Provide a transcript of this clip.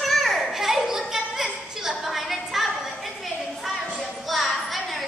Her! Hey, look at this! She left behind her tablet. It's made entirely of glass. I've never